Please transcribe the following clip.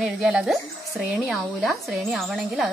എഴുതിയാൽ അത് ശ്രേണി ആവൂല. ശ്രേണി ആവണമെങ്കിൽ.